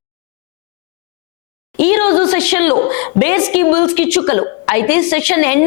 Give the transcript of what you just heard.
ఈ రోజు సెషన్ లో బేర్స్ కి బుల్స్ కి చుక్కలు. అయితే సెషన్ ఎండ్.